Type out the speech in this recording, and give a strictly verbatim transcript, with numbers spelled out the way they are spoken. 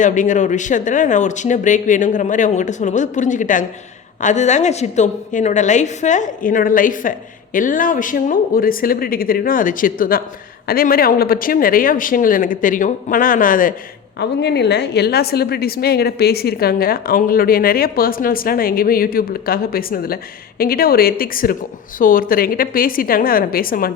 அப்படிங்கிற ஒரு விஷயத்தில் நான் ஒரு சின்ன பிரேக் வேணுங்கிற மாதிரி அவங்ககிட்ட சொல்லும்போது புரிஞ்சுக்கிட்டாங்க. அதுதாங்க சித்து. என்னோடய லைஃப்பை என்னோடய லைஃப்பை எல்லா விஷயங்களும் ஒரு செலிப்ரிட்டிக்கு தெரியும்னா அது சித்து தான். அதே மாதிரி அவங்கள பற்றியும் நிறையா விஷயங்கள் எனக்கு தெரியும். ஆனால் நான் அதை அவங்கன்னு இல்லை, எல்லா செலிப்ரிட்டிஸுமே என்கிட்ட பேசியிருக்காங்க. அவங்களுடைய நிறைய பர்சனல்ஸ்லாம் நான் எங்கேயுமே யூடியூப்லுக்காக பேசினதில்லை. என்கிட்ட ஒரு எத்திக்ஸ் இருக்கும். ஸோ ஒருத்தர் என்கிட்ட பேசிட்டாங்கன்னா அதை நான் பேச மாட்டேன்.